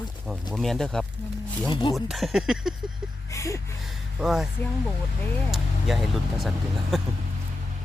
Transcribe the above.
โอ้ยบ่แม่นเด้อครับ เสียงบูด โอ้ย เสียงโบดเด้ อย่าให้หลุดจังซั่นตินะ